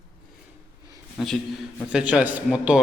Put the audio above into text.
Значить, оця часть мотора.